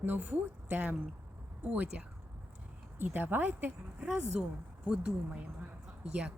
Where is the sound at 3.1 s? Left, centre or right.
Right.